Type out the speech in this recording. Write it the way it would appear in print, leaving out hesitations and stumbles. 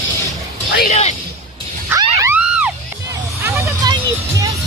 What are you doing? Ah! I had to find you pants.